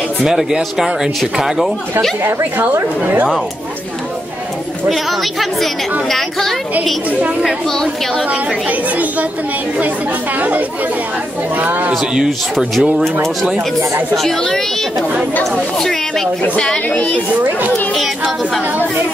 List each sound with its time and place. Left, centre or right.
0.2 s speech: centre
2.5 s speech: right
4.8 s speech: centre
7.1 s a child's voice: right
7.6 s a woman's voice: centre
8.6 s speech: right
11.5 s speech: right
12.3 s speech: centre
14.1 s a woman's voice: centre
16.5 s a woman's voice: centre
17.4 s a child's voice: right
18.0 s speech: centre